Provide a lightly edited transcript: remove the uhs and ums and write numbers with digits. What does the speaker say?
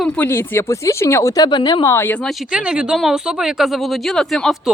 Поліція, посвідчення у тебе немає. Значить, ти невідома особа, яка заволоділа цим авто.